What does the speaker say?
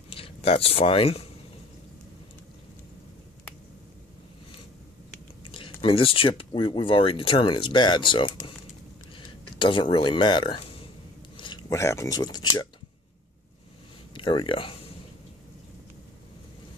That's fine. I mean, this chip we've already determined is bad, so it doesn't really matter what happens with the chip. There we go.